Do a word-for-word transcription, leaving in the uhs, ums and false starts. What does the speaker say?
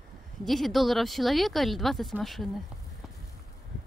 десять долларов с человека или двадцать с машины.